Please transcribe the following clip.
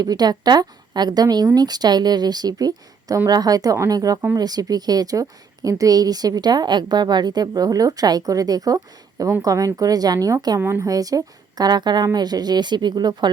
রেসিপিটা একটা একদম ইউনিক স্টাইলের রেসিপি। তোমরা হয়তো অনেক রকম রেসিপি খেয়েছো, কিন্তু এই রেসিপিটা একবার বাড়িতে হলেও ট্রাই করে দেখো এবং কমেন্ট করে জানিও কেমন হয়েছে। কারা কারা আমার রেসিপিগুলো ফলো।